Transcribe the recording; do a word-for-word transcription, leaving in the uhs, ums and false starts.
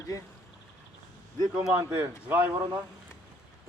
Дві команди з Гайворона.